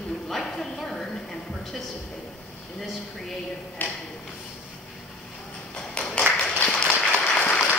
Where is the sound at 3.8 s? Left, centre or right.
Left.